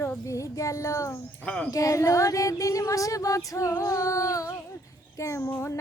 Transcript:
রবি গেল গেল রে দিন মাস বছর, কেমন।